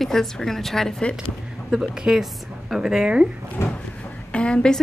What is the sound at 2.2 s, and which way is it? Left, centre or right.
A woman's voice, centre.